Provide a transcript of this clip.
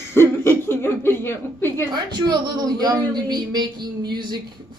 Making a video because Aren't you a little young to be making music?